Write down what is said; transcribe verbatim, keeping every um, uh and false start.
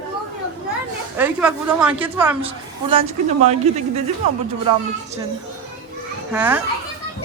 Öykü, bak burada market varmış. Buradan çıkınca markete gidelim mi abur cubur almak için? He?